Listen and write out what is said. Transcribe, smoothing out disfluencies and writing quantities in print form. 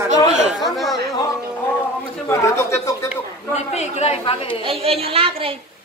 Tiếp tục, tiếp tục, tiếp tục. Ê, ñu lak đây.